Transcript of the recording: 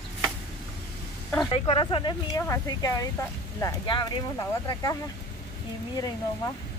Hay corazones míos, así que ahorita ya abrimos la otra caja y miren nomás.